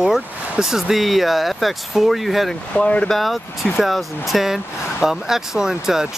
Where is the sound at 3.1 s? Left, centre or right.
Centre.